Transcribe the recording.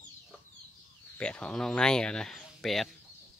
ແປດຫ້ອງນອກໃນກໍໄດ້ ແປດ